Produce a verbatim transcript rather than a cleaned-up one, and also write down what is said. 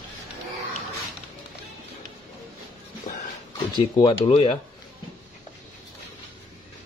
Kunci kuat dulu ya.